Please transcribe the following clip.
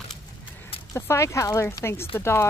The Ficollar thinks the dog